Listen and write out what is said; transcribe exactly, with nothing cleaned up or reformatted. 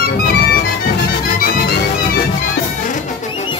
(no speech)